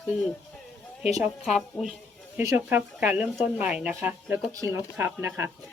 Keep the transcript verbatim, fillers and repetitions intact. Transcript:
คือ Page of Cup อุ้ย Page of Cup คือการเริ่มต้นใหม่นะคะ แล้วก็ King of Cup นะคะ